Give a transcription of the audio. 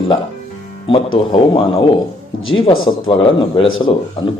ಇಲ್ಲ ಮತ್ತು ಹವಾಮಾನವು ಜೀವಸತ್ವಗಳನ್ನು ಬೆಳೆಸಲು.